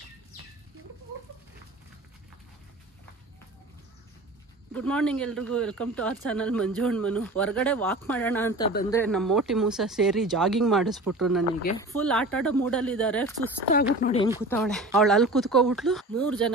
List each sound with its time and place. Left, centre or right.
4.7 s speech: centre
13.7 s a woman's voice: left
14.5 s speech: centre